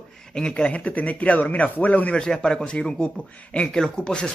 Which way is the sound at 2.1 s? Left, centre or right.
Centre.